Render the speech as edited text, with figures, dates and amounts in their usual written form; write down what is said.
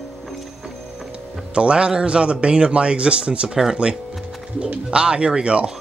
The ladders are the bane of my existence, apparently. Ah, here we go.